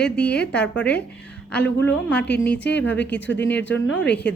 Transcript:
দিয়ে তারপরে আলুগুলো মাটির নিচে এভাবে কিছুদিনের জন্য রেখে।